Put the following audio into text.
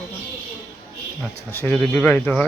আচ্ছা, সে যদি বিবাহিত হয়?